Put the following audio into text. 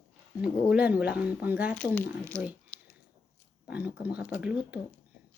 Nag-uulan, wala kang panggatong. Agoy. Paano ka makapagluto?